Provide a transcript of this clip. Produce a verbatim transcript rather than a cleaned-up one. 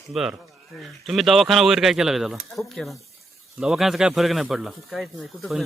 बरं, तुम्ही दवाखाना वगैरे काय केला का त्याला? खूप केला. दवाखान्याचा काय फरक नाही पडला? काहीच नाही, कुठं. पण.